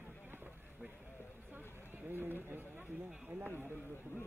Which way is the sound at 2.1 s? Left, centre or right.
Right.